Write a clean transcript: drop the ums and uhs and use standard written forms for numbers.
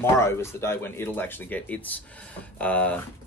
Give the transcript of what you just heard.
Tomorrow is the day when it'll actually get its